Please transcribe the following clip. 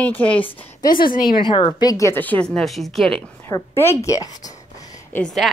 Any case, this isn't even her big gift that she doesn't know she's getting. Her big gift is that.